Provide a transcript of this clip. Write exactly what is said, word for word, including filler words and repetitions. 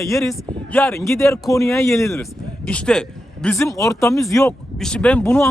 Yeriz. Yarın gider Konya'ya yeniliriz. İşte bizim ortamımız yok. İşte ben bunu.